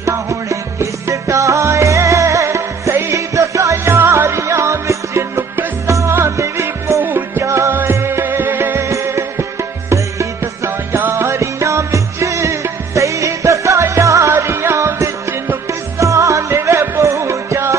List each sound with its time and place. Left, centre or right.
0.0 s music: right